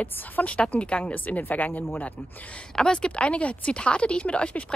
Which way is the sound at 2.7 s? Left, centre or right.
Centre.